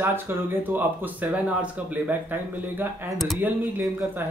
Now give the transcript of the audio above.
Charge करोगे तो आपको 7 आवर्स का प्लेबैक टाइम मिलेगा and Realme claim करता है।